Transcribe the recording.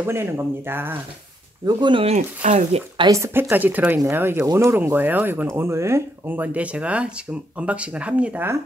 내보내는 겁니다. 요거는 여기 아이스팩까지 들어있네요. 이게 오늘 온 거예요. 이건 오늘 온 건데 제가 지금 언박싱을 합니다.